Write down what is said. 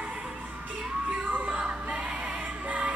Keep you up at night.